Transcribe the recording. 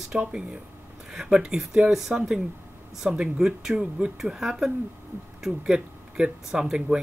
Stopping you. But if there is something good to happen, to get something going.